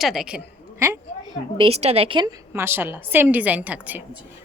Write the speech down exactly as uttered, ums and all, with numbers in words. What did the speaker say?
দেখেন, হ্যাঁ, বেসটা দেখেন, মাশাল্লাহ, সেম ডিজাইন থাকছে। জি।